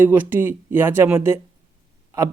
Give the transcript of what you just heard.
गोष्टी ह्याच्यामध्ये.